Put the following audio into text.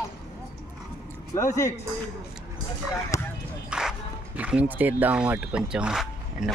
ఇటు నుంచి తీద్దాం, అటు కొంచెం ఎండ.